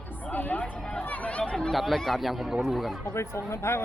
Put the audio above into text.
จัดรายการอย่างผมก็บ่รู้กัน เอาไปส่งน้ำพัก.